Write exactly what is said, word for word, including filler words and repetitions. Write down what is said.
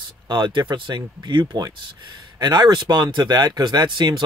uh, differencing viewpoints. And I respond to that because that seems